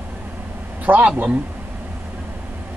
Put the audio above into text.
Problem.